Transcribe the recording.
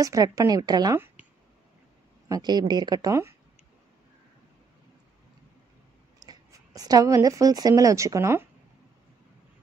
Spread பண்ணி விட்டுறலாம். Okay, இப்படி இருக்கட்டும். ஸ்டவ் வந்து ஃபுல் சிம்மில் வச்சுக்கணும்.